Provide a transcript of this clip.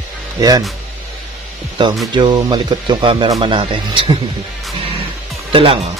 Ayan. Ito, medyo malikot yung cameraman natin. Ito lang, oh.